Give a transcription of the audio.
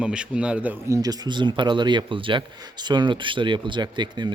Bunlar da ince su zımparaları yapılacak. Sonra tuşları yapılacak teknemiz.